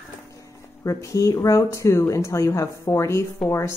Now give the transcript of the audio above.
Repeat row 2 until you have 44